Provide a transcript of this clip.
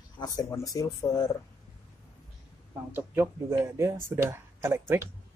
Aksen warna silver. Nah, untuk jok juga dia sudah elektrik.